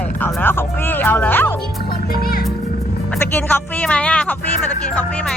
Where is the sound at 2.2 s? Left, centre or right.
Left.